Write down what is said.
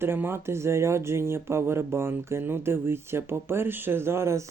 Тримати заряджені павербанки? Ну, дивіться, по-перше, зараз.